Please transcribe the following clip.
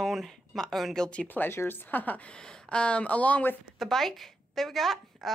My own guilty pleasures. Along with the bike that we got.